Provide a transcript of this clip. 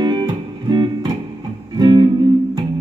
(no speech)